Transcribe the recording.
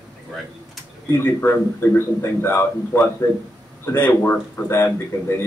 Right. Easy for him to figure some things out, and plus today worked for them because they